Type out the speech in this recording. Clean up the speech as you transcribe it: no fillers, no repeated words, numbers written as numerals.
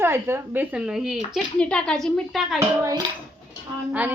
करायचं बेसन ही. चटणी टाकायची, मीठ टाकायचं बाई. आणि.